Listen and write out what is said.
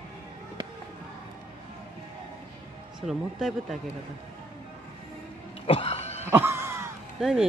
そのもったいぶった開け方。何？